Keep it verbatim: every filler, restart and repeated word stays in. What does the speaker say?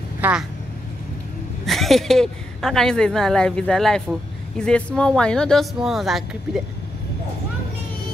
Ha. How can you say it's not alive? It's alive. Oh. It's a small one. You know those small ones are creepy.